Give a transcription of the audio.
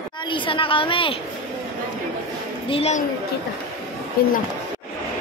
Alisa na kami. Di lang kita. Yun lang.